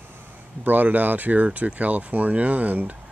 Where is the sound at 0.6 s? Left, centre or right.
Right.